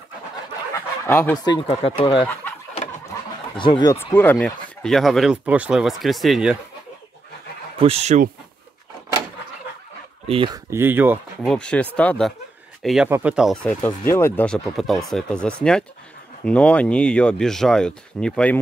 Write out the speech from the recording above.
А гусынька, которая живет с курами, я говорил в прошлое воскресенье, пущу ее в общее стадо. И я попытался это сделать, даже попытался это заснять, но они ее обижают. Не пойму.